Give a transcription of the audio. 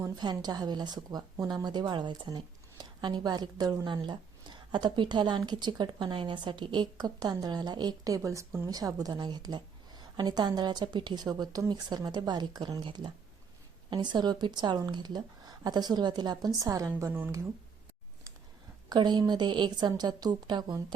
फॅनच्या हवेला सुकवा, उन्हामध्ये वाळवायचा नाही. आणि बारीक दळून आणला. आता पिठाला आणखी चिकटपणा येण्यासाठी 1 कप तांदळाला 1 टेबलस्पून मी साबुदाणा घेतलाय आणि तांदळाच्या पिठीसोबत तो मिक्सरमध्ये बारीक करून घेतला आणि सर्व पीठ चाळून घेतलं. आता सुरुवातीला आपण सारण बनवून घेऊ. कढईमध्ये 1 चमचा तूप टाकून.